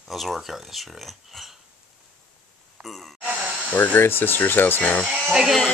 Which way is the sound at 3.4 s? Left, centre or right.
Right.